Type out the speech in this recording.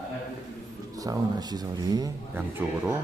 사우나 시설이 양쪽으로.